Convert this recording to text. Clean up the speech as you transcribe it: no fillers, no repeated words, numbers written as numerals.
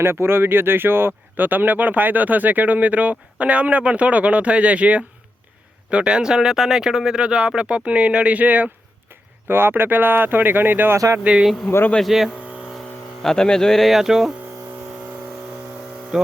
અને પૂરો વિડીયો જોઈશો તો તમને પણ ફાયદો થશે ખેડૂત મિત્રો, અને અમને પણ થોડો ઘણો થઈ જશે. તો ટેન્શન લેતા નહીં ખેડૂત મિત્રો. જો આપણે પપની નળી છે તો આપણે પહેલાં થોડી ઘણી દવા છાંટી દેવી, બરોબર છે. આ તમે જોઈ રહ્યા છો. તો.